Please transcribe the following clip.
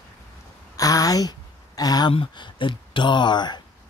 I am a door.